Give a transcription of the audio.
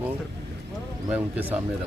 को मैं उनके सामने।